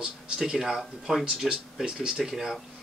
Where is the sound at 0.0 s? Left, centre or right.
Centre.